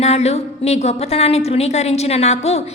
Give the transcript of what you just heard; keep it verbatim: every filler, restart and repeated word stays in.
ఇన్నాళ్ళు మీ గొప్పతనాన్ని తృణీకరించిన నాకు.